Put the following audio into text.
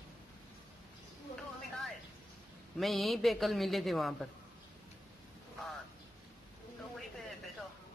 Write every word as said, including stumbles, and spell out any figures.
तू अभी कहाँ है? मैं यहीं पे, कल मिले थे वहाँ पर। हाँ, तो वहीं पे बैठो।